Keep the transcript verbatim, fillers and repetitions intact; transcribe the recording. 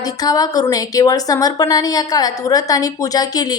दिखावा करू नये. केवळ समर्पणाने या काळात व्रत आणि पूजा केली.